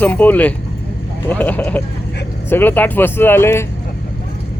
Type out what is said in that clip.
संपवले, सगळं ताट फस्त झाले.